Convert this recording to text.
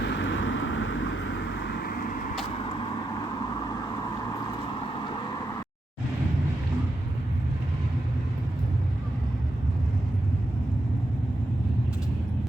(no speech)